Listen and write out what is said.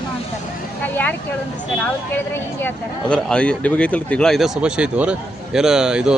ಅಂತಾರೆ. ನಾವು ಯಾರು ಕೇಳೋಣ್ರಿ ಸರ್? ಅವ್ರು ಕೇಳಿದ್ರೆ ಹಿಂಗೆ ಹೇಳ್ತಾರೆ. ಅದ್ರ ನಿಮಗೆ ಐತಲ್ಲ, ತಿಂಗಳ ಇದೇ ಸಮಸ್ಯೆ ಐತಿ ಅವ್ರ ಏನ ಇದು.